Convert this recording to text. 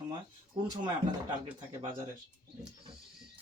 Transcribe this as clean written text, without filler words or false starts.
সময় কোন সময় আপনাদের টার্গেট থাকে বাজারের?